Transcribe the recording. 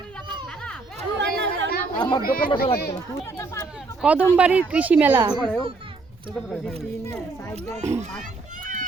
আমার দোকান বসা লাগবে না। কদমবাড়ির কৃষি মেলা।